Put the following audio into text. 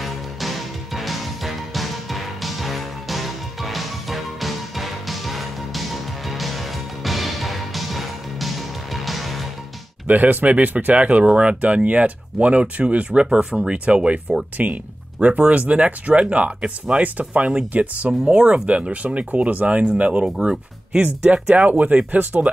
The Hiss may be spectacular, but we're not done yet. 102 is Ripper from Retail Wave 14. Ripper is the next Drednok. It's nice to finally get some more of them. There's so many cool designs in that little group. He's decked out with a pistol that